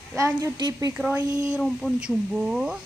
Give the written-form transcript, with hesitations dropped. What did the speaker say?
Lanjut di Big Roy rumpun jumbo.